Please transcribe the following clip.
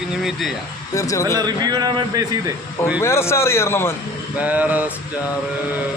ഇനി മീറ്റ് ചെയ്യാം. തീർച്ചയായിട്ടും. അല്ല, റിവ്യൂ ബേസ് ചെയ്തേ. ഓ, വേറെ സ്റ്റാർ കയറണം മോൻ. വേറെ സ്റ്റാർ.